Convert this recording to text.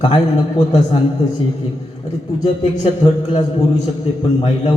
काय नको तर सांगतशी एक एक. अरे, तुझ्यापेक्षा थर्ड क्लास बोलू शकते, पण महिला.